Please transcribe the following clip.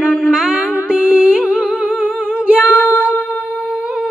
Mang tiếng dông.